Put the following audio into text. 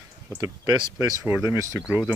But the best place for them is to grow them.